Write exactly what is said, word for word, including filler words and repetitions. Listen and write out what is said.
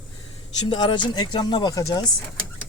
Şimdi aracın ekranına bakacağız.